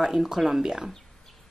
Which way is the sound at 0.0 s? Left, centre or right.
Centre.